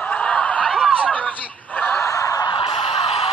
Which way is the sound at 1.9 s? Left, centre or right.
Left.